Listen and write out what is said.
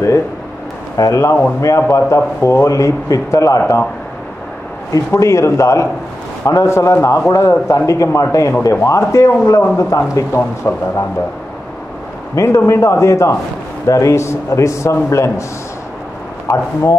எல்லாம் உண்மையாக பார்த்தா போலி பித்தலாட்டம். இப்படி இருந்தால் ஆண்டவர் சொல்ல, நான் கூட தண்டிக்க மாட்டேன், என்னுடைய வார்த்தையே உங்களை வந்து தண்டிக்கும்னு சொல்கிறார் ஆண்டவர். மீண்டும் மீண்டும் அதே தான். There is resemblance.